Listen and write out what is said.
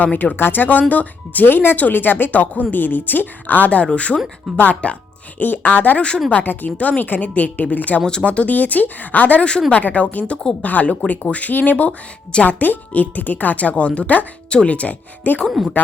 টমেটোর কাঁচা গন্ধ যেই না চলে যাবে তখন দিয়ে দিচ্ছি আদা রসুন বাটা। এই আদা রসুন বাটা কিন্তু আমি এখানে 1.5 টেবিল চামচ মতো দিয়েছি। আদা রসুন বাটাটাও কিন্তু খুব ভালো করে কষিয়ে নেব যাতে এর থেকে কাঁচা গন্ধটা চলে যায়। দেখুন, মোটামুটি।